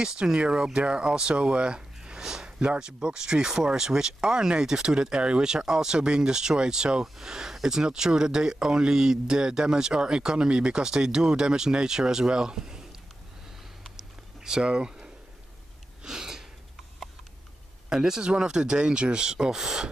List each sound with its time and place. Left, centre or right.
0.0 s speech: right
13.8 s a sound: centre
17.8 s speech: centre